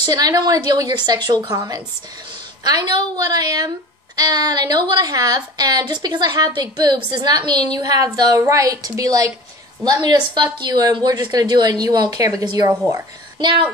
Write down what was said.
And I don't want to deal with your sexual comments. I know what I am, and I know what I have, and just because I have big boobs does not mean you have the right to be like, let me just fuck you and we're just going to do it and you won't care because you're a whore. Now,